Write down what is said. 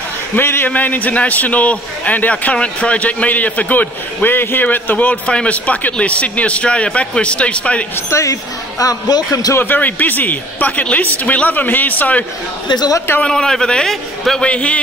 Media Man International and our current project, Media for Good. We're here at the world famous Bucket List, Sydney, Australia, back with Steve Spacek. Steve, welcome to a very busy bucket list. We love them here, so there's a lot going on over there, but we're here.